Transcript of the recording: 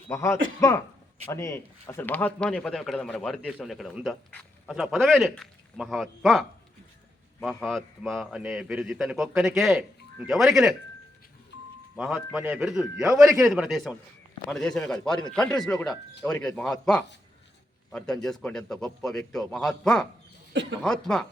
మహాత్మా అనే, అసలు మహాత్మా అనే పదం ఎక్కడ మన భారతదేశంలో ఎక్కడ ఉందా? అసలు ఆ పదమే లేదు. మహాత్మా, మహాత్మా అనే బిరుదు ఇతనికి ఒక్కనికే, ఇంకెవరికి లేదు. మహాత్మా అనే బిరుదు ఎవరికి లేదు మన దేశంలో. మన దేశమే కాదు, ఫారిన్ కంట్రీస్లో కూడా ఎవరికి లేదు మహాత్మా. అర్థం చేసుకోండి ఎంత గొప్ప వ్యక్తో మహాత్మా. మహాత్మా.